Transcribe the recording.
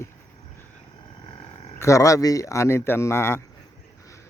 करावी आणि त्यांना.